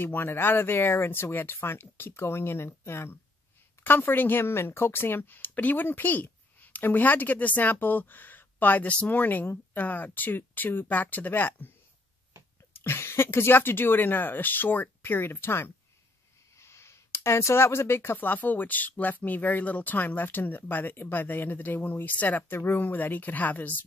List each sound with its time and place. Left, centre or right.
0.0 s a woman's voice: left
12.7 s a woman's voice: left